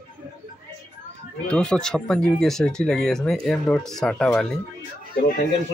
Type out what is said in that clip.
256 GB की SSD लगी है इसमें, M.SATA वाली।